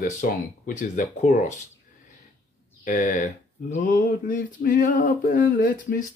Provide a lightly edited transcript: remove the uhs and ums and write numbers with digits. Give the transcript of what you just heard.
The song, which is the chorus. Lord, lift me up and let me.